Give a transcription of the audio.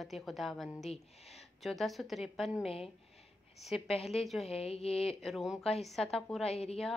खुदाबंदी। 1453 में से पहले जो है ये रोम का हिस्सा था पूरा एरिया।